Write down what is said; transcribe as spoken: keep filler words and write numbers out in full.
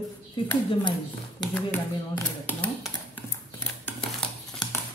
Fécule de maïs que je vais la mélanger maintenant.